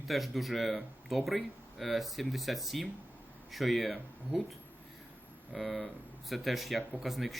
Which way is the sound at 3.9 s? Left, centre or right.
Right.